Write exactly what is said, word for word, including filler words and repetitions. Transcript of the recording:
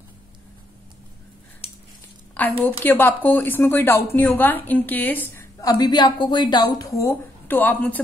I hope कि अब आपको इसमें कोई डाउट नहीं होगा। इन केस अभी भी आपको कोई डाउट हो तो आप मुझसे।